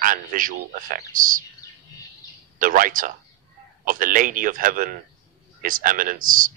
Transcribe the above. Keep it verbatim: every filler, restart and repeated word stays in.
And visual effects. The writer of The Lady of Heaven, His Eminence.